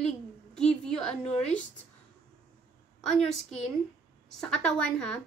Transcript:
Give you a nourished on your skin, sa katawan ha.